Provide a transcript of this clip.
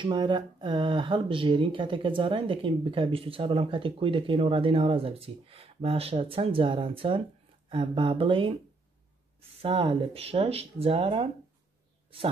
ژمارە هەڵبژێرین کاتێک کە جاران دەکەین بکە 24، بەڵام کاتێک کۆی دەکەینەوە ڕادەی ناوەڕاست دەربچی. باشە، چەند جاران چەند؟ با بڵێین سالب 6 جاران.